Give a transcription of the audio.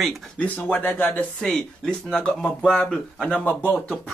Listen what I gotta say. Listen, I got my Bible and I'm about to